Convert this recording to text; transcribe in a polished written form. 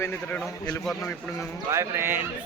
తిరగడం, వెళ్ళిపోతున్నాం ఇప్పుడు మేము. Bye friends.